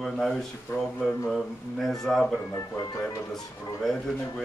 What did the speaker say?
Je najveći problem ne zabrana koja treba da se provede, nego